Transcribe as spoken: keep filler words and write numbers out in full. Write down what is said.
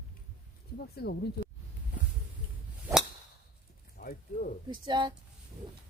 티박스가 오른쪽. Nice. Good shot.